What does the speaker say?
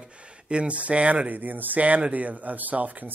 Insanity, the insanity of self-conception.